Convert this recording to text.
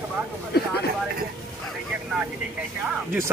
जी।